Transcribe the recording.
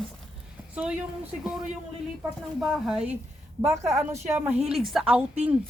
So yung siguro yung lilipat ng bahay, baka ano siya mahilig sa outing.